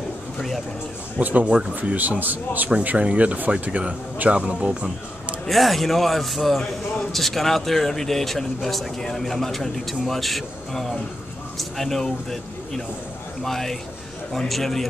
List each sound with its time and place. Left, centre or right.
1.2 s speech: right
5.5 s speech: centre